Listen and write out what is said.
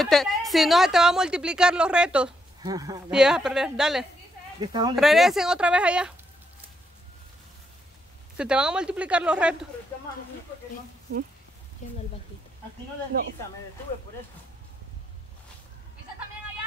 Si no, se te va a multiplicar los retos. Y vas a perder. Dale. Regresen otra vez allá. Se te van a multiplicar los retos. Aquí no desliza, me detuve por eso.